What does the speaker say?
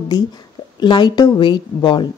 The lighter weight ball.